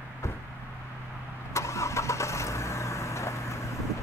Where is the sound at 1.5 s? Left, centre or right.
Left.